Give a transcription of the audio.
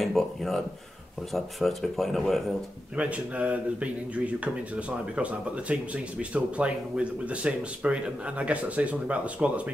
But you know, obviously I prefer to be playing at Wakefield. You mentioned there's been injuries, you've come into the side because of that, but the team seems to be still playing with the same spirit, and I guess that says something about the squad that's been